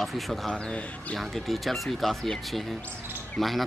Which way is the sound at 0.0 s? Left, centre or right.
Centre.